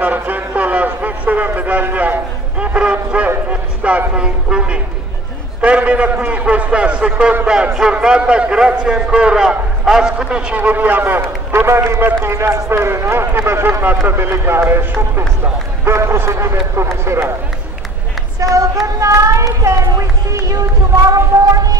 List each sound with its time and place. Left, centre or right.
0.0 s a man's voice: right
3.4 s a sound: centre
4.1 s a man's voice: centre; by 17.3 s right
18.4 s speech: right